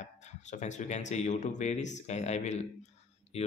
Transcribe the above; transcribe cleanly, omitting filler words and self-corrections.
So friends, you can see YouTube varies. I will use.